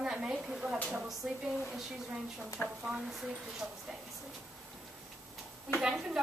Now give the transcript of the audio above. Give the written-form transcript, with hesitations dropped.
That many people have trouble sleeping. Issues range from trouble falling asleep to trouble staying asleep. We then conducted